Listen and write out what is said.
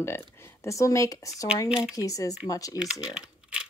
It. This will make storing the pieces much easier.